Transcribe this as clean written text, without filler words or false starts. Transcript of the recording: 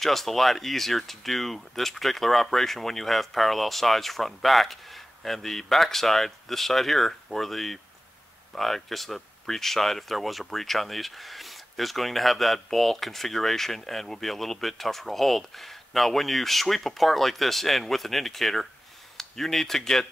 Just a lot easier to do this particular operation when you have parallel sides, front and back. And the back side, this side here, or the, I guess the breech side, if there was a breech on these, is going to have that ball configuration and will be a little bit tougher to hold. Now when you sweep a part like this in with an indicator, you need to get